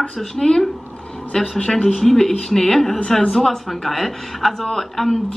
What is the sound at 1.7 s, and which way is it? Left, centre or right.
Humming, left.